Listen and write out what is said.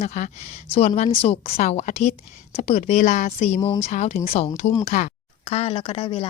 นะคะ ส่วนวันศุกร์เสาร์อาทิตย์จะเปิดเวลา 4 โมงเช้าถึง 2 ทุ่มค่ะ ค่ะแล้วก็ได้เวลา